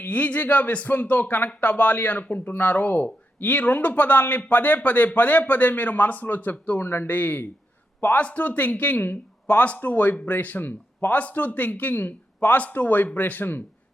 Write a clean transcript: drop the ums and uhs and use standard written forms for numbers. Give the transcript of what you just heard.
ఈజీగా విశ్వంతో కనెక్ట్ అవ్వాలి అనుకుంటున్నారో ఈ రెండు పదాలని పదే పదే పదే పదే మీరు మనసులో చెప్తూ ఉండండి. Positive thinking, positive vibration, positive thinking, positive vibration.